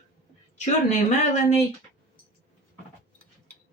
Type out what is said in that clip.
Чорний мелений.